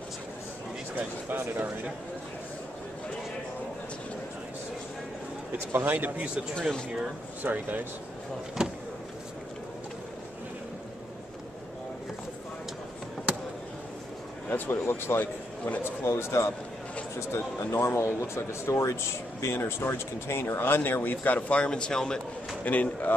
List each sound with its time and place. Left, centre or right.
1.3 s a man's voice: right
5.7 s a man's voice: right
6.0 s speech: right
7.4 s speech: right
8.6 s vehicle: centre
14.5 s speech: left
15.8 s speech: left
17.4 s speech: left
17.7 s speech: left
19.4 s speech: left
21.5 s speech: centre
22.7 s speech: left